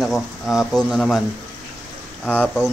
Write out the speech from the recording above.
Ako, apaw na naman. Apaw.